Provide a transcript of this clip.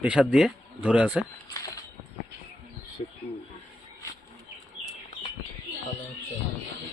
Pressure দিয়ে ধরে আছে।